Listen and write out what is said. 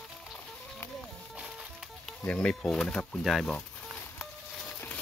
ยังไม่โผล่นะครับ คุณยายบอก